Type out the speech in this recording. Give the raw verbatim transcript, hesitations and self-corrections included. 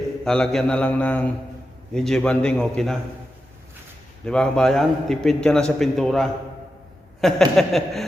Lalagyan na lang ng D J banding, okay na. Di ba kabayan? Tipid ka na sa pintura.